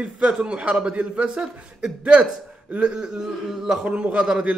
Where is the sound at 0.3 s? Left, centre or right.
Right.